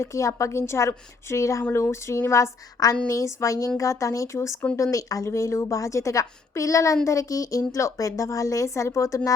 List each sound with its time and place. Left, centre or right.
0.0 s a woman's voice: left